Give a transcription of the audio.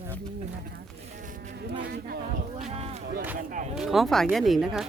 ของฝากย่าหนิงนะคะ